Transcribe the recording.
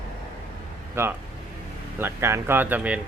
ก็ หลักการก็จะเป็น